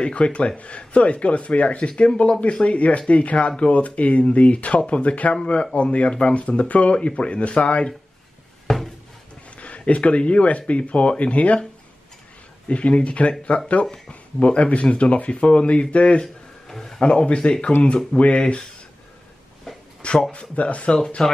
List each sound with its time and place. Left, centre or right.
0.0 s speech: left
8.6 s a sound: centre
9.6 s speech: left
12.6 s speech: left
13.8 s speech: centre
14.4 s speech: left
16.2 s a sound: centre
17.0 s speech: left
20.0 s speech: centre